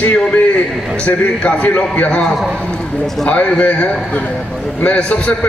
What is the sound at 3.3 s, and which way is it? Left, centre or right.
A man's voice, left.